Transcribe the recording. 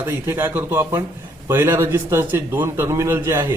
आता इथे काय करतो आपण? पहिल्या रेजिस्टन्सचे दोन टर्मिनल जे आहेत.